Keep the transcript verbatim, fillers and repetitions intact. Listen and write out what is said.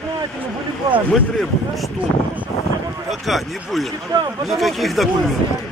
Мы требуем, чтобы пока не будет никаких документов.